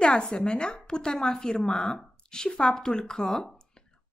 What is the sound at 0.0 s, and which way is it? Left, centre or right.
A woman's voice, left.